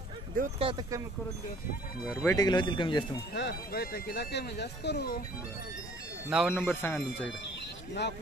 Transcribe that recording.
देऊत काय तर कमी करून देऊ. बरं, बैठकीला होतील कमी जास्त मग? हा, बैठकीला कमी जास्त करू. बरं, नाव नंबर सांगा ना तुमचा एकदा. नाव.